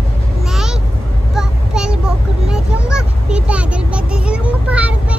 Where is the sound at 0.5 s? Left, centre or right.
Centre.